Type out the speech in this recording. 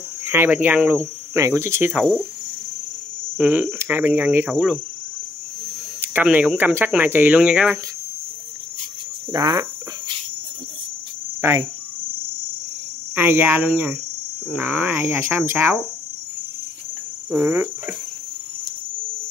Hai bên găng luôn. Này của chiếc sĩ thủ. Ừ, hai bên găng thủy thủ luôn. Căm này cũng căm sắt mà chì luôn nha các bác. Đó. Đây. Ai da luôn nha. Nó ai da 66. Ừ.